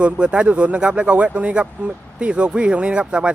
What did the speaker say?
สนเปิดท้ายดูสนนะครับแล้วก็แวะตรงนี้ครับที่โซฟี่ตรงนี้นะครับสบาย